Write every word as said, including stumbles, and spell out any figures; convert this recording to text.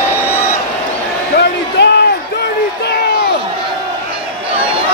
Dirty dog! Dirty dog!